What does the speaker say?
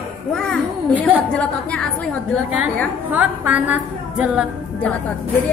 Wah, ini hot jeletotnya asli hot jeletot ya. Hot panas jeletot. Jeletot. Jadi